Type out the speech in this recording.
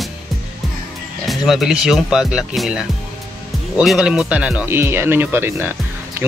Yan, so mabilis yung paglaki nila. Huwag niyo kalimutan ano, i-ano nyo pa rin na yung